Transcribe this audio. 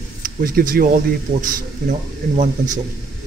which gives you all the ports, in one console.